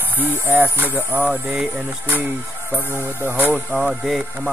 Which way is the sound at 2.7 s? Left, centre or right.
Right.